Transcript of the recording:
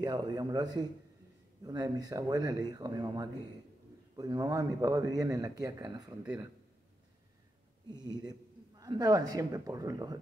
Digámoslo así. Una de mis abuelas le dijo a mi mamá que, porque mi mamá y mi papá vivían en La Quiaca, en la frontera, y andaban siempre por